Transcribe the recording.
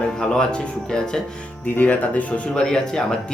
ভালো আছে, সুখে আছে। দিদিরা তাদের শ্বশুরবাড়ি আছে। আমার।